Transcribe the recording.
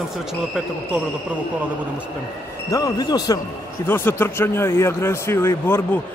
Se da ćemo do 5. oktobra, do prvog kola da budemo spremni. Da, video sam i dosta trčanja i agresiju i borbu.